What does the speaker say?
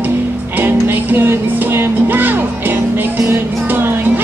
And they couldn't swim, no, and they couldn't fly.